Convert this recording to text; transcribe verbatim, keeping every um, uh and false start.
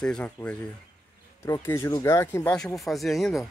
Vocês uma coisa aí. Troquei de lugar, aqui embaixo eu vou fazer ainda, ó.